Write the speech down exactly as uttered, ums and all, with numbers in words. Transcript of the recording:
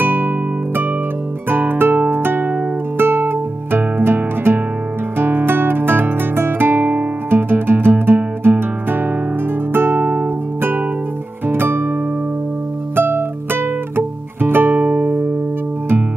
(no speech)